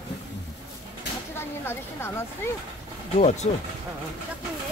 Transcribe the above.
같이 다니는 아저씨는 안 왔어요? 저 왔어. 짝꿍이.